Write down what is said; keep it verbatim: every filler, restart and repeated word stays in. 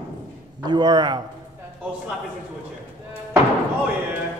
You are out. Oh, slap this into a chair. Oh yeah.